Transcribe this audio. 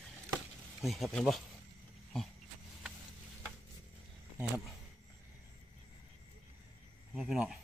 นี่ครับ เห็นบ่ นี่ครับ นี่พี่น้อง